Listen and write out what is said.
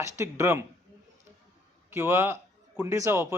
Plastic drum किंवा कुंडीचा वापर.